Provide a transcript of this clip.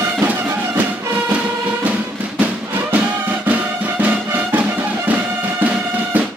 (no speech)